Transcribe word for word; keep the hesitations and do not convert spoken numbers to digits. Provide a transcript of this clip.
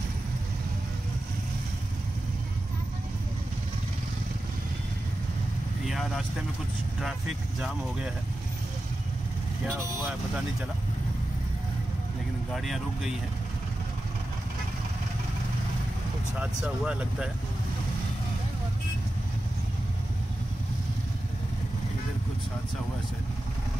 यहाँ रास्ते में कुछ ट्रैफिक जाम हो गया है, क्या हुआ है पता नहीं चला, लेकिन गाड़ियाँ रुक गई हैं। कुछ हादसा हुआ लगता है, इधर कुछ हादसा हुआ है शायद।